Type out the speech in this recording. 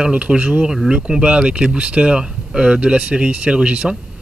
L'autre jour le combat avec les boosters de la série Ciel Rugissant.